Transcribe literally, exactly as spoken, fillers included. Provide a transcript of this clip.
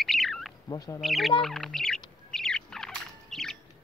मसाला।